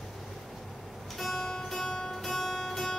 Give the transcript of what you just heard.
(no speech)